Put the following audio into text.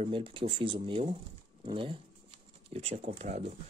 Vermelho porque eu fiz o meu, né? Eu tinha comprado.